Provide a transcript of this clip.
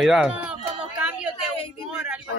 Como cambios de humor, algo.